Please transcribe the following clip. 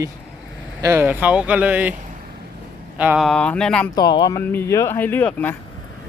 เออเขาก็เลย แนะนำต่อว่ามันมีเยอะให้เลือกนะ